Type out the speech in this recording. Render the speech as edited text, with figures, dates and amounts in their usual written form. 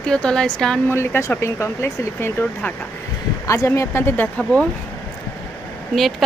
দ্বিতীয় তলা, Eastern Mallika shopping complex, Elephant Road, Dhaka. আজ আমি আপনাদের দেখাবো নেট।